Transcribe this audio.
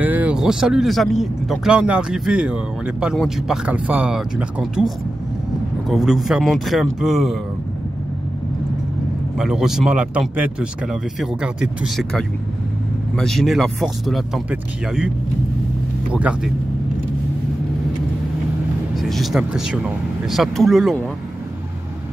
Et resalut les amis. Donc là on est arrivé, on n'est pas loin du parc Alpha du Mercantour. Donc on voulait vous faire montrer un peu, malheureusement la tempête, ce qu'elle avait fait. Regardez tous ces cailloux. Imaginez la force de la tempête qu'il y a eu. Regardez. C'est juste impressionnant. Et ça tout le long, hein.